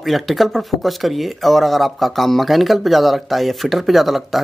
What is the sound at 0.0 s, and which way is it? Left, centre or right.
Speech, centre.